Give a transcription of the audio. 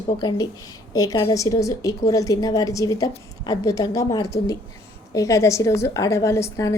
మర్చిపోకండి. ఏకాదశి రోజు ఈ కూరలు తిన్నవారి జీవితం అద్భుతంగా మారుతుంది. ఏకాదశి రోజు ఆడవాళ్ళు స్నానం.